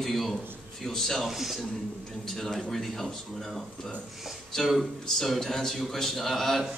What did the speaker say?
For yourself than to like really help someone out. But so to answer your question, I